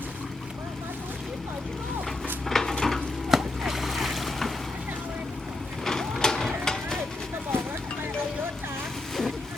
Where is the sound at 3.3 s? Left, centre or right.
Centre.